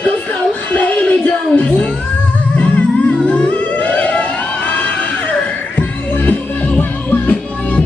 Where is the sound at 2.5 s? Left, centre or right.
Left.